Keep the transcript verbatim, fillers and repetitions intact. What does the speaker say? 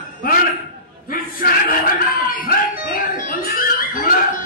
पण.